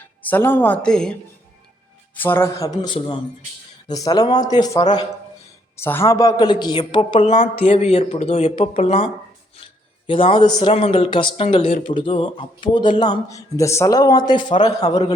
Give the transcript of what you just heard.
சலவாத்தே ஃபரஹ் அப்படின்னு சொல்லுவாங்க. இந்த சலவாத்தே ஃபரஹ் சஹாபாக்களுக்கு எப்பப்பெல்லாம் தேவை ஏற்படுதோ, எப்பப்பெல்லாம் ஏதாவது சிரமங்கள் கஷ்டங்கள் ஏற்படுதோ அப்போதெல்லாம் இந்த சலவாத்தே ஃபரஹ் அவர்கள்.